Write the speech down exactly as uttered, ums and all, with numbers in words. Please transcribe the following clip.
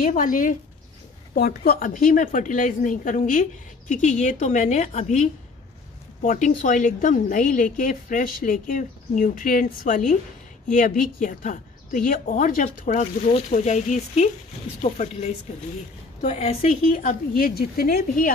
ये वाले पॉट को अभी मैं फर्टिलाइज़ नहीं करूँगी क्योंकि ये तो मैंने अभी पॉटिंग सॉइल एकदम नई लेके, फ्रेश लेके, न्यूट्रिएंट्स वाली ये अभी किया था। तो ये और जब थोड़ा ग्रोथ हो जाएगी इसकी, इसको फर्टिलाइज़ करूँगी। तो ऐसे ही अब ये जितने भी।